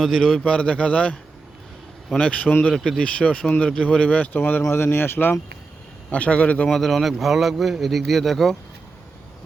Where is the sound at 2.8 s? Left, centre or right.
Centre; by 5.3 s left.